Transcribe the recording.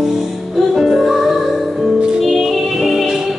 歌に。